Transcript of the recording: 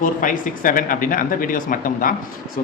4, 5, 6, 7 அப்படின்னு அந்த வீடியோஸ் மட்டும் தான். ஸோ.